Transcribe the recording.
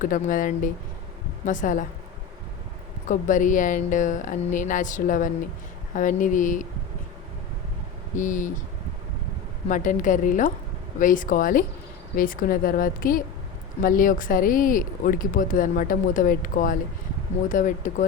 కదండి మసాలా, కొబ్బరి అండ్ అన్నీ న్యాచురల్ అవన్నీ ఈ మటన్ కర్రీలో వేసుకోవాలి. వేసుకున్న తర్వాతకి మళ్ళీ ఒకసారి ఉడికిపోతుంది అనమాట. మూత పెట్టుకోవాలి. మూత పెట్టుకొని.